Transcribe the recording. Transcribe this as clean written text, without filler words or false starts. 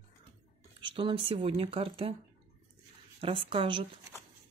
Что нам сегодня карты расскажут?